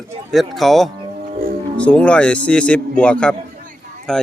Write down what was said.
เฮ็ดเขา สูง140บวกครับ